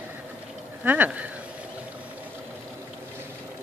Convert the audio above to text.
Ah.